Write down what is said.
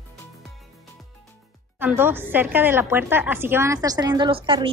Ando cerca de la puerta, así que van a estar saliendo los carritos.